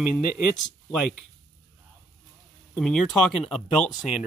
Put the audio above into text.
I mean, it's like, I mean, you're talking a belt sander.